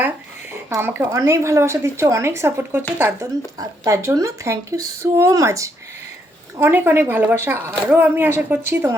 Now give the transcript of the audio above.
আমাকে অনেক ভালোবাসা দিচ্ছ, অনেক সাপোর্ট করছো, তার জন্য thank you so much. অনেক অনেক ভালোবাসা আরও আমি আশা করছি তোমার।